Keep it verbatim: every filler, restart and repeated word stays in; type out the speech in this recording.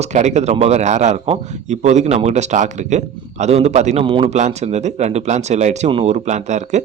கிடைக்கிறது ரொம்பவே ரேராக இருக்கும். இப்போதைக்கு நம்மகிட்ட ஸ்டாக் இருக்குது. அது வந்து பார்த்திங்கன்னா மூணு பிளான்ஸ் இருந்தது, ரெண்டு பிளான் சேல் ஆயிடுச்சு, இன்னும் ஒரு பிளான்ட் தான் இருக்குது.